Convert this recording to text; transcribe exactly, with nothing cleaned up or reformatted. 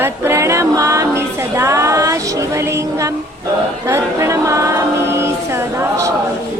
तत्प्रणमामि सदा शिवलिंगम, तत्प्रणमामि सदा शिवलिंगम.